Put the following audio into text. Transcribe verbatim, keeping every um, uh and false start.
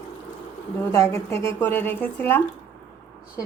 দুধ আগের থেকে করে রেখেছিলাম।